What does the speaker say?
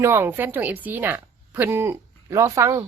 น้องแฟนช่อง FC น่ะ เพิ่นรอฟัง